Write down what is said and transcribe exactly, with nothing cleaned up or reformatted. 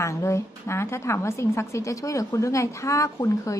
างเลยนะ ถ้าถามว่าสิ่งศักดิ์สิทธิ์จะช่วยเหลือคุณหรือไง ถ้าคุณเคย